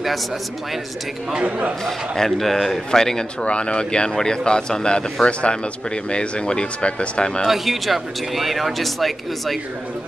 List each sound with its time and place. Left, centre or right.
1.9 s speech: centre
3.4 s speech: left
7.4 s speech: centre